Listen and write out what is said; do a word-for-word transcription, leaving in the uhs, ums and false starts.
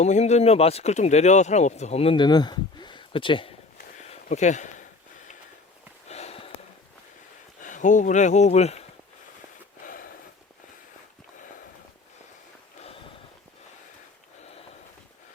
너무 힘들면 마스크를 좀 내려. 사람 없, 없는 데는. 그치? 이렇게 호흡을 해, 호흡을.